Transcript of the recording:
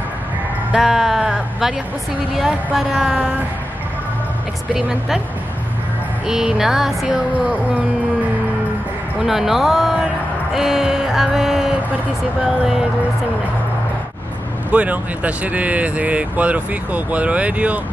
Da varias posibilidades para experimentar y nada, ha sido un honor haber participado del seminario. Bueno, el taller es de cuadro fijo o cuadro aéreo.